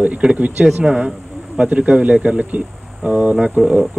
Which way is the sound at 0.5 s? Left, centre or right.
Centre.